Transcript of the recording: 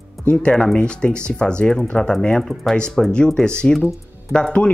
Internamente tem que se fazer um tratamento para expandir o tecido da túnica.